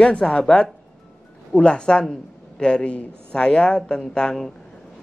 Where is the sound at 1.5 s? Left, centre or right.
Centre.